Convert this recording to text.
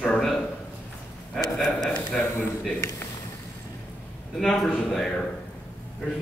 Stirred up. That's absolutely ridiculous. The numbers are there. There's